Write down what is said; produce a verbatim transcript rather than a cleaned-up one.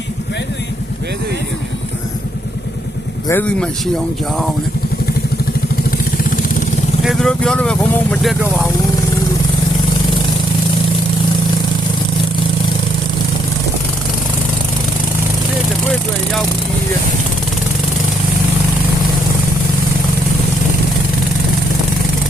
ဘဲသူ ဘဲသူ ဘဲသူမှရှေးအောင်ကြောင်းတဲ့အဲသူတို့ပြောလို့ပဲဘုံဘုံမတက်တော့ပါဘူးလို့ရှေ့တကွေ့ဆိုရင်ရောက်ပြီတဲ့။